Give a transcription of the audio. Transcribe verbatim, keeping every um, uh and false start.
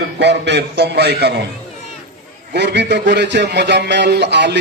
গর্বের তোমরাই কারণ। গর্বিত করেছে মোজাম্মেল আলী।